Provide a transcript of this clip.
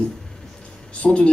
Sans tenir.